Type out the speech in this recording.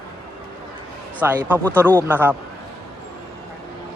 ใส่พระพุทธรูปนะครับ